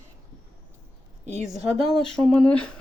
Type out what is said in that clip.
І згадала, що в мене.